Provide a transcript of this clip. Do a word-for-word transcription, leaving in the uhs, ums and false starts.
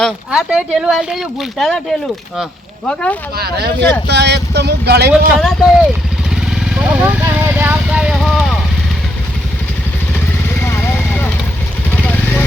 આ તે ઠેલું આલી દેજો, ભૂલતા ના ઠેલું. હા. હો કા? મારે એક તો એક તો હું ગળે ભૂલતા ના તે. હેડે આવતા હો.